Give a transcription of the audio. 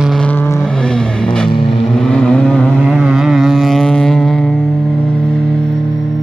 (no speech)